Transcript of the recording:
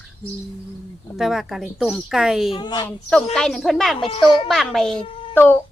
อืมแต่ว่าก็เลยต้มไก่ แม่นต้มไก่นั่นเพิ่นบ้างใบโต๊ะบ้างใบโต๊ะ